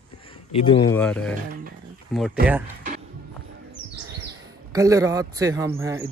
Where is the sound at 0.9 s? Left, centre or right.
Centre.